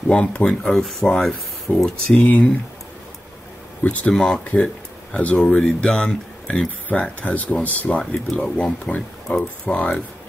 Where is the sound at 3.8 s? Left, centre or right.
Left.